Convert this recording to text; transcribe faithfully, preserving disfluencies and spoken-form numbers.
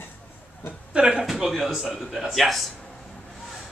Then I'd have to go on the other side of the desk. Yes.